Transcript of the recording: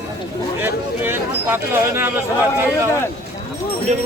একটু পাতলা হয় না, আমরা সবাই।